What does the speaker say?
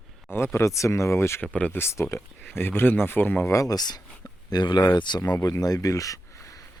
Але перед цим невеличка передісторія. Гібридна форма Велес являється, мабуть, найбільш